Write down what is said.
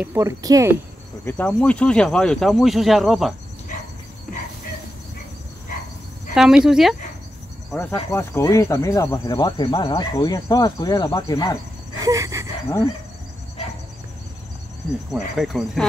¿Por qué? Porque está muy sucia, Fabio, está muy sucia la ropa. ¿Está muy sucia? Ahora saco las cobijas, también las va a quemar, las cobijas, todas las cobijas las va a quemar. ¿Ah? Como la.